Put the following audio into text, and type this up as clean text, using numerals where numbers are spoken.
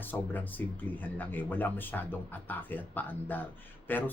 Sobrang simplihan lang eh. Wala masyadong atake at paandar. Pero